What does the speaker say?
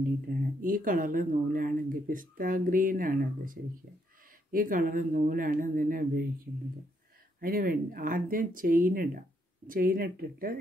വേണ്ടിയിട്ടാണ്. ഈ കളറ് നൂലാണെങ്കിൽ പിസ്ത ഗ്രീനാണത് ശരിക്കും. ഈ കളറ് നൂലാണ് ഇതിനെ ഉപയോഗിക്കുന്നത്. അതിന് വേണ്ടി ആദ്യം ചെയിനിടാം. ചെയിനിട്ടിട്ട്.